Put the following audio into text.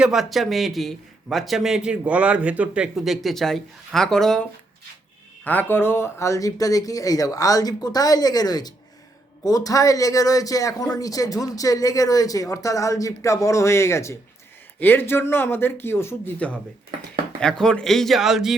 বাচ্চা মেয়েটির গলার ভেতরটা একটু দেখতে চাই। হাঁ করো, হাঁ করো, আলজিভটা দেখি। এই দেখো, আলজিভ কোথায় লেগে রয়েছে, কোথায় লেগে রয়েছে, এখনও নিচে ঝুলছে, লেগে রয়েছে, অর্থাৎ আলজিভটা বড় হয়ে গেছে। এর জন্য আমাদের কি ওষুধ দিতে হবে? এখন এই যে আলজিভ।